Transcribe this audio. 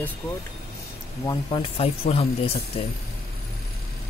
Code 1.54 हम दे सकते हैं।